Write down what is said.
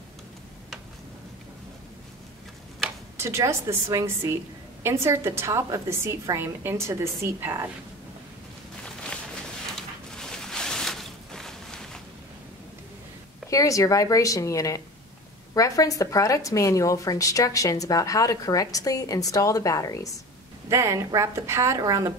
To dress the swing seat, insert the top of the seat frame into the seat pad. Here's your vibration unit. Reference the product manual for instructions about how to correctly install the batteries. Then, wrap the pad around the